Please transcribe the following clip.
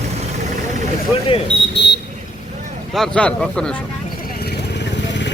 Sir, sir, ఒక్క నిమిషం.